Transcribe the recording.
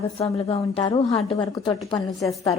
భాగస్వాములుగా ఉంటారు. Hard work తోటి పనులు చేస్తారు.